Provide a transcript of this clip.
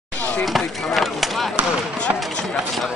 Shape they come out with.